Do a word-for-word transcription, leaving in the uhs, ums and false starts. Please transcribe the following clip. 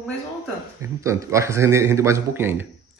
Mesmo não tanto. Mesmo tanto. Eu acho que essa rende, rende mais um pouquinho ainda.